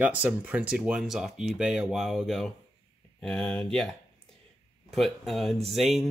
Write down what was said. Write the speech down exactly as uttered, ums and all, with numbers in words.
Got some printed ones off eBay a while ago. And yeah, put uh, Zane.